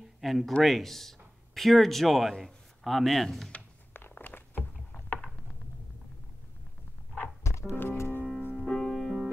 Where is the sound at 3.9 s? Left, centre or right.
Left.